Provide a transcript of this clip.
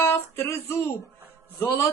Тризуб.